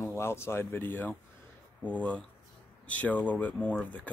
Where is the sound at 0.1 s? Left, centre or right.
Left.